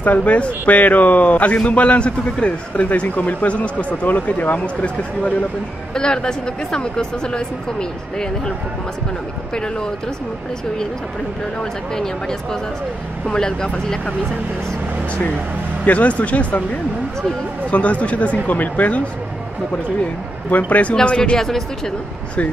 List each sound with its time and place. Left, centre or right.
0.0 s a man's voice: left
5.9 s speech: centre
9.5 s speech: centre
11.9 s speech: centre
15.8 s a man's voice: left
17.6 s a man's voice: left
20.9 s a man's voice: centre
21.4 s speech: centre